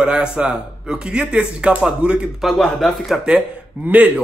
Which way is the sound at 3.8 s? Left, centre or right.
Right.